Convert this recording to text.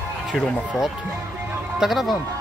Tirou uma foto. Tá gravando.